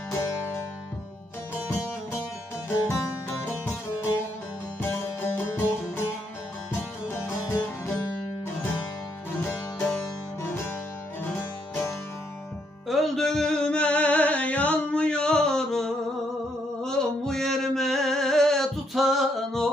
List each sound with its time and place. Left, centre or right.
0.1 s music: left
4.8 s music: left
7.4 s music: left
12.8 s music: centre
16.8 s a sound: centre